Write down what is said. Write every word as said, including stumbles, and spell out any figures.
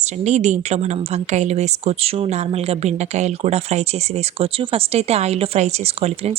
అండి. దీంట్లో మనం వంకాయలు వేసుకోవచ్చు, నార్మల్గా బెండకాయలు కూడా ఫ్రై చేసి వేసుకోవచ్చు. ఫస్ట్ అయితే ఆయిల్లో ఫ్రై చేసుకోవాలి ఫ్రెండ్స్.